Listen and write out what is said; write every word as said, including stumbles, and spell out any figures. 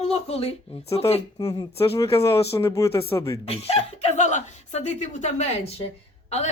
Було коли. Це, та, це ж ви казали, що не будете садити більше. Казала, садитиму та менше. Але